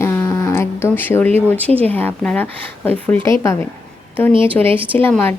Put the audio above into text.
একদম শিওরলি বলছি যে হ্যাঁ, আপনারা ওই ফুলটাই পাবেন। তো নিয়ে চলে এসেছিলাম। আর।